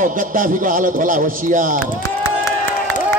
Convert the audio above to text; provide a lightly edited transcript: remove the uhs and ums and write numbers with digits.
गद्दाफीको हालत होला होसियार।